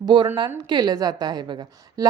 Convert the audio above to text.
बोरनाण केलं जात आहे बघा.